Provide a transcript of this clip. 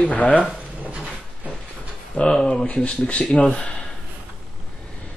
Hvad har jeg? Og man kan næsten ikke se noget.